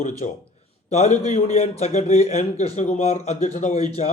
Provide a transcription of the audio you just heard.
കുറിച്ചു. Taluk union secretary N Krishnakumar അധ്യക്ഷത വഹിച്ച.